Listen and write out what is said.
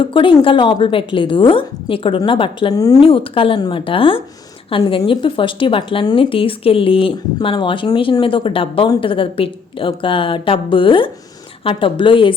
కూడా ఇంకా లోపల పెట్టలేదు. ఇక్కడున్న బట్టలన్నీ ఉతకాలన్నమాట. అందుకని చెప్పి ఫస్ట్ ఈ బట్టలన్నీ తీసుకెళ్ళి మన వాషింగ్ మిషన్ మీద ఒక డబ్బా ఉంటుంది కదా, ఒక టబ్బు, ఆ టబ్లో వేసి.